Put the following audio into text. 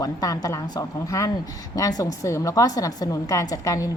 ตามตารางสอนของท่าน งานส่งเสริมแล้วก็สนับสนุนการจัดการเรียน